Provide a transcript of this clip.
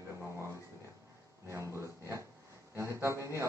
Nongol di sini ya. Ini yang bulatnya ya. Yang hitam ini.